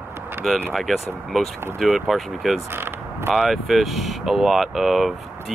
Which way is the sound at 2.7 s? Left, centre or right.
Right.